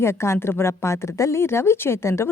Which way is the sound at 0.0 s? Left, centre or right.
Left.